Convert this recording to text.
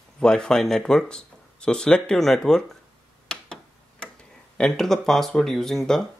Wi-Fi networks. So select your network, enter the password using the